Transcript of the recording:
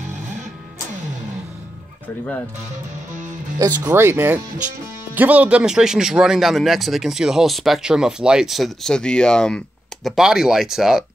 Pretty rad. It's great, man. Give a little demonstration just running down the neck so they can see the whole spectrum of light. So the body lights up.